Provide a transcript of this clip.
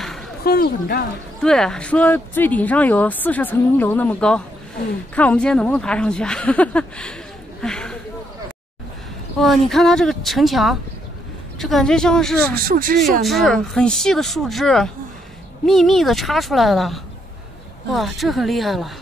坡度很大。对，说最顶上有40层楼那么高。看我们今天能不能爬上去啊？哎，哇，你看它这个城墙，这感觉像是树枝一样的，树枝，很细的树枝，密密的插出来了。哇，这很厉害了。